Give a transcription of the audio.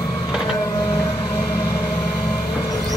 (no speech)